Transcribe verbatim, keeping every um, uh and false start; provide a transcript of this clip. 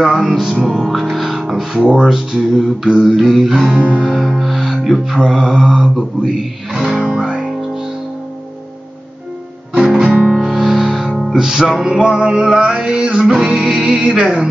Gunsmoke, I'm forced to believe you're probably right. Someone lies bleeding.